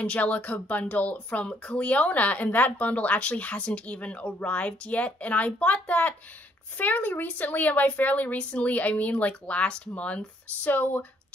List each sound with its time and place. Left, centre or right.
0.0 s a woman's voice: left